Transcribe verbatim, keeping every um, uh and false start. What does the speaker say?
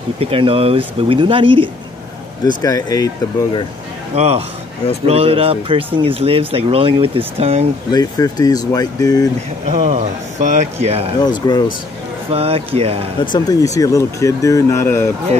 We pick our nose, but we do not eat it. This guy ate the booger. Oh, roll it up, pursing his lips, like rolling it with his tongue. Late fifties, white dude. Oh, fuck yeah. That was gross. Fuck yeah. That's something you see a little kid do, not a Yeah.